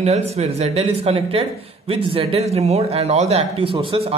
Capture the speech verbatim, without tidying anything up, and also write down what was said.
Where Z L is connected, with Z L removed and all the active sources.